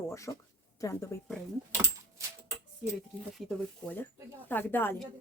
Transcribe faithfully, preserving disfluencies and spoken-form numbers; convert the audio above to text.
Горошок, трендовий принт. Сірий такий графітовий колір. Так, далі.